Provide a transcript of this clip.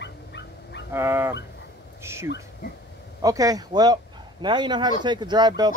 Shoot. Okay, well, now you know how to take the drive belt.